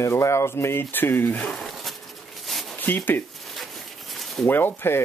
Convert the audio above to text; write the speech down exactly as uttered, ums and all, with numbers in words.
It allows me to keep it well pegged.